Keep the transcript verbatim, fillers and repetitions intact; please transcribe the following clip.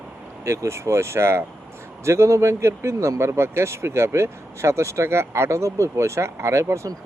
একুশ পয়সা। যে কোনো ব্যাংকের পিন নাম্বার বা ক্যাশ পিক আপে সাতাশ টাকা আটানব্বই পয়সা, আড়াই পার্সেন্ট।